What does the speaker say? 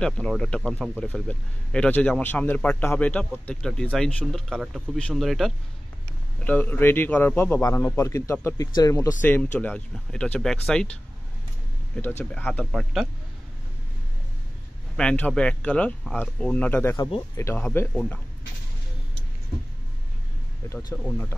আপনারা অর্ডারটা কনফার্ম করে ফেলবেন। এটা হচ্ছে যে আমার সামনের পার্টটা হবে, এটা প্রত্যেকটা ডিজাইন সুন্দর, কালারটা খুবই সুন্দর। এটা রেডি করার পর বা বানানোর পর কিন্তু আপনার পিকচারের মতো সেম চলে আসবে। এটা হচ্ছে ব্যাক সাইড, এটা হচ্ছে হাতার পার্টটা, প্যান্ট হবে এক কালার, আর ওড়নাটা দেখাবো, এটা হবে ওড়না, এটা হচ্ছে ওড়নাটা।